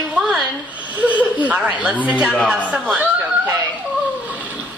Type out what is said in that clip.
One. All right, let's sit down and have some lunch, okay?